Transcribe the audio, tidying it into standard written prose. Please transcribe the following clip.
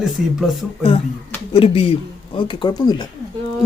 C പ്ലസും ഒരു ബിയും. ഒരു ബിയും. ഓക്കെ, കുഴപ്പമൊന്നുമില്ല.